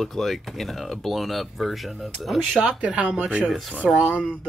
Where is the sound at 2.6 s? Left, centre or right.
Right.